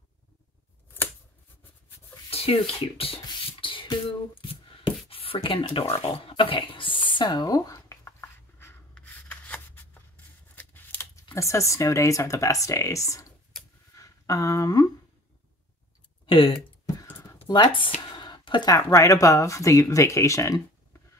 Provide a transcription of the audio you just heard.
Too cute. Too freaking adorable. Okay, so this says snow days are the best days. Let's put that right above the vacation.